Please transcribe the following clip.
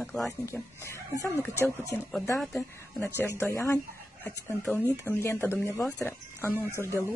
Odnoklassniki, înseamnă că cel puțin o dată în acești 2 ani ați întâlnit în lenta dumneavoastră anunțuri de.